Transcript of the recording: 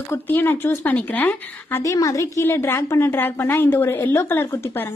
குர்த்தியும் நான் சூஸ் பண்ணிக்கிறேன். அதே மாதிரி கீழே டிராக் பண்ண டிராக் பண்ண இந்த ஒரு எல்லோ கலர் குர்த்தி பாருங்க.